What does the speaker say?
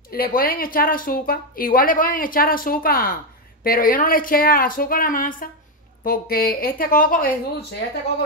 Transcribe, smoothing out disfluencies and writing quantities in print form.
Le pueden echar azúcar, igual le pueden echar azúcar, pero yo no le eché azúcar a la masa porque este coco es dulce, este coco.